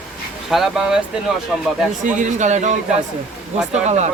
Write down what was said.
সারা বাংলাদেশে নেওয়া সম্ভব। Sea green colour, এটা অল্প আছে, গোস্ত কালার।